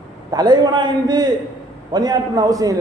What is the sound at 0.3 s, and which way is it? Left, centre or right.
A man's voice, centre.